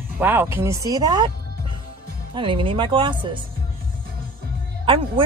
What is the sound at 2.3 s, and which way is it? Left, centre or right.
Speech, centre.